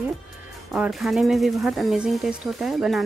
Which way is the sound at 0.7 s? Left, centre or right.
Centre.